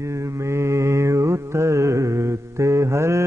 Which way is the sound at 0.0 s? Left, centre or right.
Right.